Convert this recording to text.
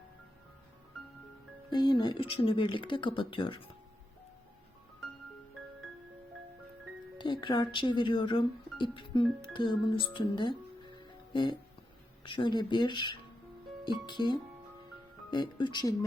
Ve yine üçünü birlikte kapatıyorum. Tekrar çeviriyorum ipim tığımın üstünde ve şöyle 1, 2 ve 3 ilmek.